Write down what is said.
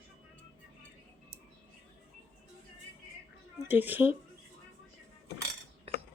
দেখি।